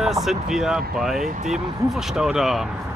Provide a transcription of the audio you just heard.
Sind wir bei dem Hoover-Staudamm.